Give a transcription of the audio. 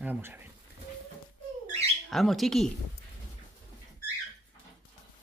Vamos a ver. Vamos, chiqui.